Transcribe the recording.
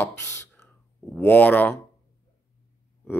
Water.